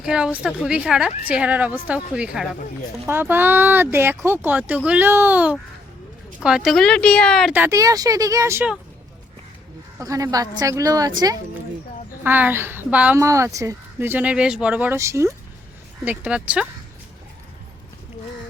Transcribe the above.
চোখের অবস্থা খুবই খারাপ, চেহারার অবস্থাও খুবই খারাপ। বাবা দেখো কতগুলো কতগুলো ডিয়ার, তাড়াতাড়ি আসো, এদিকে আসো। ওখানে বাচ্চাগুলোও আছে আর বাবা মাও আছে, দুজনের বেশ বড় বড় শিং দেখতে পাচ্ছ।